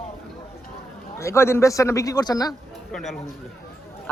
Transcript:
এই কয়দিন বেচছেন না, বিক্রি করছেন না? আলহামদুলিল্লাহ।